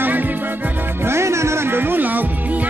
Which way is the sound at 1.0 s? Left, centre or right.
Right.